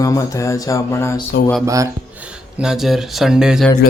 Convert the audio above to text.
આમાં થયા છે આપણા 12:15. આજે સન્ડે છે એટલે.